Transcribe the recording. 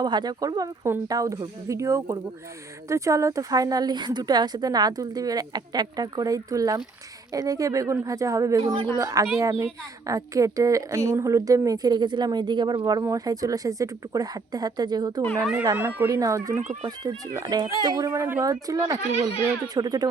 ভাজা করবো, আমি ফোনটাও ধরবো, ভিডিওও করবো। তো চলো, তো ফাইনালি দুটো একসাথে না তুলতে পেরে একটা একটা করেই তুললাম। এদিকে বেগুন ভাজা হবে, বেগুনগুলো আগে আমি কেটে নুন হলুদ দিয়ে মেখে রেখেছিলাম। এদিকে আবার বড় মশাই চলে এসেছে টুকটুক করে হাঁটতে হাঁটতে, যেহেতু উনানে রান্না করি না ওর জন্য খুব কষ্ট হচ্ছিলো। আর এত পরিমাণে ধোয়া হচ্ছিলো না কি বলবো, যেহেতু ছোটো ছোটো।